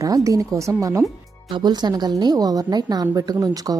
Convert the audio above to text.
దీనికోసం మనం Kabul శనగల్ని over night నానబెట్టుకుని ఉంచుకోవాలి.